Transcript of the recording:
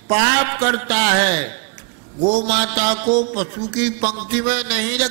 पाप करता है। गौ माता को पशु की पंक्ति में नहीं।